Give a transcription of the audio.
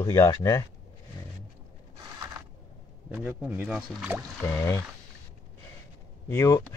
Do riacho, né? É. Tem dia comida, uma subida. Tem. E o.